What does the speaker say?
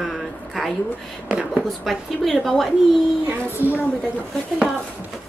Kak Ayu nak buat house party boleh bawa ni. Semua orang boleh tengok katalog.